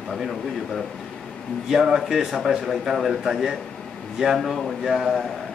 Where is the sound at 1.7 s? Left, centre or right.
Centre.